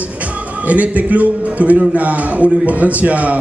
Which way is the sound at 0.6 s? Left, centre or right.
Right.